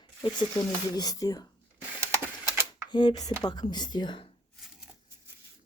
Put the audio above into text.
Hepsi temizlik istiyor. Hepsi bakım istiyor.